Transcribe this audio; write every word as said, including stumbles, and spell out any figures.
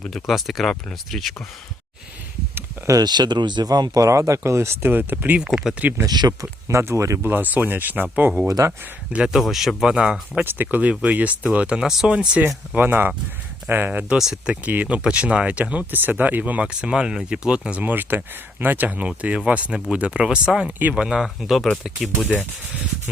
Буду класти крапельну стрічку. Е, Ще, друзі, вам порада, коли стелите плівку, потрібно, щоб на дворі була сонячна погода, для того, щоб вона, бачите, коли ви її стелите на сонці, вона е, досить таки, ну, починає тягнутися, да, і ви максимально її плотно зможете натягнути. І у вас не буде провисань, і вона добре таки буде.